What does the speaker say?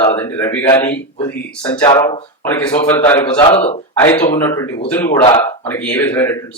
రవి గాని బుధి సంచారం మనకి శుభఫలితాలు ఇవ్వజాలదు. ఆయనతో ఉన్నటువంటి బుధులు కూడా మనకి ఏ విధమైనటువంటి